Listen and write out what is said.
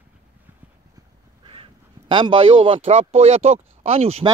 Nem baj, jó van, trappoljatok. Anyus.